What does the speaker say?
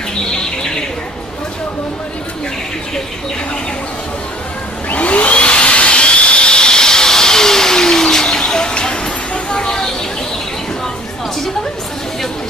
İçecek alır mısın? Yok.